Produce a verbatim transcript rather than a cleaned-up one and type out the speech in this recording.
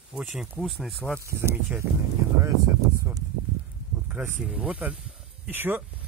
Очень вкусный, сладкий, замечательный. Мне нравится этот сорт. Вот красивый. Вот еще.